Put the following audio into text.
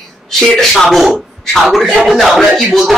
সে একটা সাগর, সাগরের সম্বন্ধে আমরা কি বলতে